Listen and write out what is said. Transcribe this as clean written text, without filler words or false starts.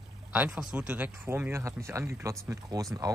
Einfach so direkt vor mir, hat mich angeglotzt mit großen Augen.